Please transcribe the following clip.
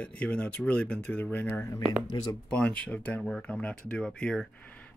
Even though it's really been through the ringer. I mean, there's a bunch of dent work I'm gonna have to do up here.